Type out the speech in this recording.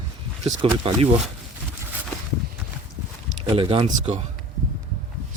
Wszystko wypaliło. Elegancko.